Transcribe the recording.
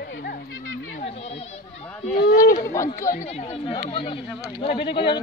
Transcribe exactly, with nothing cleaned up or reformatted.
जसरी पनि भन्छु अहिले।